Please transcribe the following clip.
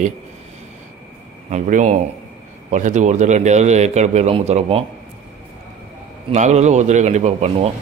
நம்ம எப்படியும் வருஷத்துக்கு ஒரு தடவை ரெண்டு தடவை ஏற்காடு போய் நோன்பு திறப்போம். நாகலூரில் ஒரு தடவை கண்டிப்பாக பண்ணுவோம்.